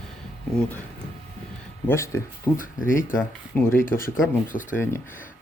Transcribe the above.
Вот. Бачите, тут рейка, ну, рейка в шикарному состоянии.